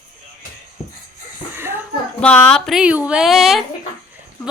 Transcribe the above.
बापरे युवेन.